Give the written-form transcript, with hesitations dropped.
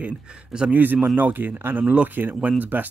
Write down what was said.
Is I'm using my noggin and I'm looking at when's best.